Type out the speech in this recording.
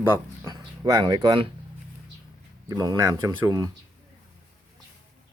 บอก ว่างไว้ก่อน อยู่หม่องน้ำชุ่มๆ